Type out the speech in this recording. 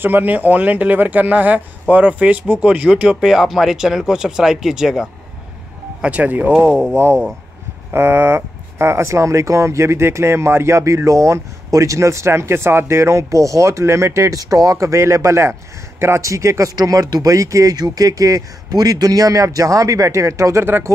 Customer ने online deliver करना है और फेसबुक और यूट्यूब पे आप हमारे चैनल को सब्सक्राइब कीजिएगा। अच्छा जी, ओ वाह, अस्सलाम वालेकुम। ये भी देख लें, Maria B lawn original stamp के साथ दे रहा हूँ। बहुत limited stock available है। कराची के कस्टमर, दुबई के, यूके के, पूरी दुनिया में आप जहाँ भी बैठे हैं, ट्राउज़र ज़रा।